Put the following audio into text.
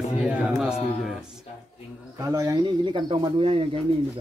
Ganas nih guys. Kalau yang ini kantong madunya yang kayak ini.